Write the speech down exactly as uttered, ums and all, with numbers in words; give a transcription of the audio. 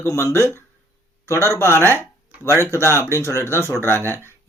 வந்து தொடர்பான வழக்கு தான் அப்படின்னு சொல்லிட்டு தான் சொல்கிறாங்க.